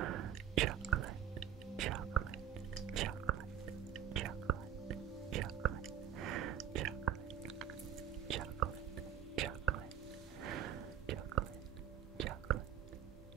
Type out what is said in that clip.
Chocolate, chocolate, chocolate, chocolate, chocolate, chocolate, chocolate, chocolate, chocolate, chocolate.